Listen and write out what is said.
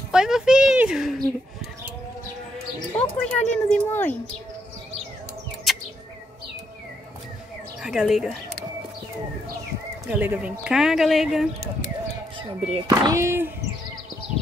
Oi, meu filho! Ô, coisa linda de mãe! A galega. Galega, vem cá, galega. Deixa eu abrir aqui.